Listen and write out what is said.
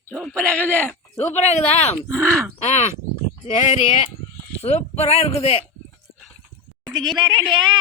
சூப்பராக இருக்குது. சூப்பராக இருக்குதா? ஆ. ஆ சரி, சூப்பராக இருக்குது.